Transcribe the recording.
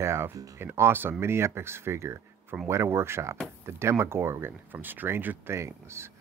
Have an awesome mini Epix figure from Weta Workshop, the Demogorgon from Stranger Things.